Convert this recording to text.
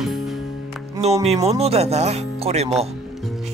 飲み物だな、これも。